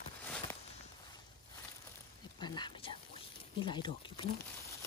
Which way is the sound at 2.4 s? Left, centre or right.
Centre.